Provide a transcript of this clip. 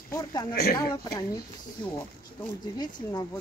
Спорта, она знала про них все, что удивительно. Вот.